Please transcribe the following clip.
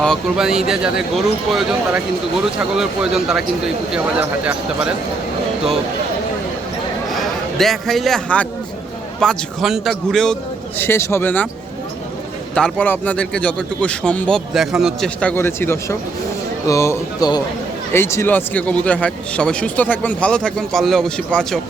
কোরবানি ঈদে যাদের গরুর প্রয়োজন তারা কিন্তু, গরু ছাগলের প্রয়োজন তারা কিন্তু এই পুঠিয়া বাজার হাটে আসতে পারেন। তো দেখাইলে হাট 5 ঘন্টা ঘুরেও শেষ হবে না, তারপর আপনাদেরকে যতটুকু সম্ভব দেখানোর চেষ্টা করেছি দর্শক। তো এই ছিল আজকে কবুতর হাট। সবাই সুস্থ থাকবেন, ভালো থাকবেন, পারলে অবশ্যই 5 ওয়াক্ত।